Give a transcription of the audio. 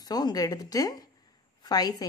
So இங்கே எடுத்துட்டு 5.